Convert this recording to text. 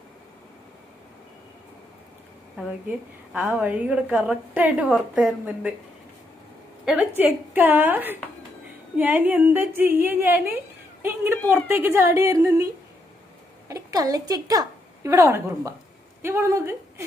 അതൊക്കെ ആ വഴി കൂടെ കറക്റ്റായിട്ട് പുറത്തായിരുന്നുണ്ട്. എടാ ചെക്കാ, ഞാൻ എന്താ ചെയ്യ? ഞാന് ഇങ്ങനെ പുറത്തേക്ക് ചാടി വരുന്നു. നീ എടാ കള്ളച്ചെക്ക, ഇവിടെ വേണം കുറുമ്പ. നീ പോണ നോക്ക്.